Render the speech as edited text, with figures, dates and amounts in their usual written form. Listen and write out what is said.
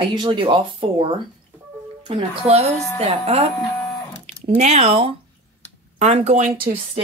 I usually do all four. I'm going to close that up. Now I'm going to